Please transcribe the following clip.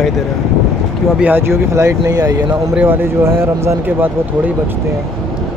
दे रहा है, क्यों अभी हाजियों की फ़्लाइट नहीं आई है ना। उम्रे वाले जो हैं रमज़ान के बाद वो थोड़े ही बचते हैं।